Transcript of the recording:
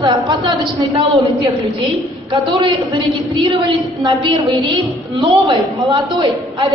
Посадочные талоны тех людей, которые зарегистрировались на первый рейс новой молодой.